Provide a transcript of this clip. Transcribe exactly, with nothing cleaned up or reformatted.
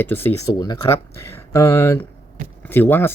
เจ็ดจุดสี่ศูนย์ นะครับเอ่อ ถือว่า